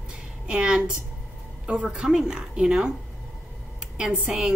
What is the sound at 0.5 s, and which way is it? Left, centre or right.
A woman's voice, centre.